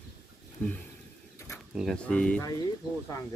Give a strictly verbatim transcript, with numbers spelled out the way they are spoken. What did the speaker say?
อืมสังกะสี ใส่โทรสั่ง.